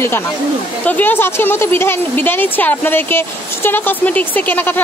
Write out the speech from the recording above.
মালিকানা। তো ভিউয়ার্স, আজকের মতো বিদায় নিচ্ছি। আর আপনাদেরকে সূচনা কসমেটিক্সে কেনাকাটার।